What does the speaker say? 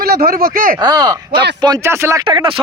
ধরবো কে? হ্যাঁ। তা 50 লাখ টাকাটা।